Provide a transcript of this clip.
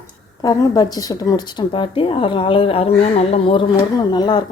பாருங்கள், பஜ்ஜி சுட்டு முடிச்சிட்டேன் பாட்டி. அருமையாக நல்லா மொறு மொறுன்னு நல்லாயிருக்கும்.